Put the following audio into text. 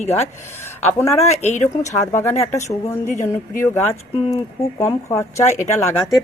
গাছ। আপনারা এইরকম ছাদ বাগানে একটা সুগন্ধি জনপ্রিয় গাছ খুব কম খরচায় এটা লাগাতে।